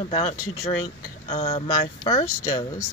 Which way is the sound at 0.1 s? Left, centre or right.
Left.